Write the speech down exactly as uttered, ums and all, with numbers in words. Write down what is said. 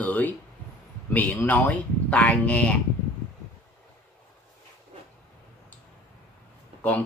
Ngửi, miệng nói, tai nghe. Còn.